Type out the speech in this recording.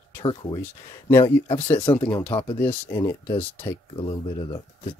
turquoise. Now, I've set something on top of this, and it does take a little bit of the